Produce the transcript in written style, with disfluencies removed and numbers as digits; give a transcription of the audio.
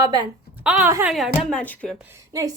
Ben. Aa, her yerden ben çıkıyorum. Neyse.